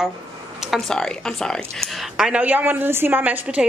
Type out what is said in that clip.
I'm sorry. I'm sorry. I know y'all wanted to see my mashed potatoes.